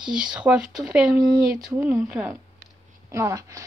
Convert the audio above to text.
Qui se croient tout permis et tout, donc voilà.